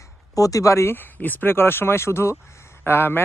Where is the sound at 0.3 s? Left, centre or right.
Left.